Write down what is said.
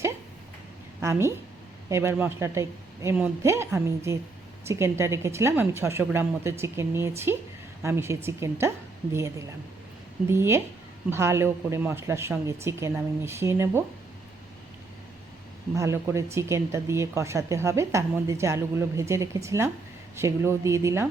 আমি এবার মশলাটা এর মধ্যে আমি যে চিকেনটা রেখেছিলাম, আমি 600 গ্রাম মতো চিকেন নিয়েছি, আমি সেই চিকেনটা দিয়ে দিলাম। দিয়ে ভালো করে মশলার সঙ্গে চিকেন আমি মিশিয়ে নেব। ভালো করে চিকেনটা দিয়ে কষাতে হবে। তার মধ্যে যে আলুগুলো ভেজে রেখেছিলাম সেগুলোও দিয়ে দিলাম।